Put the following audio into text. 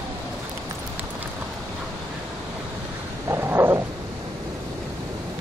(no speech)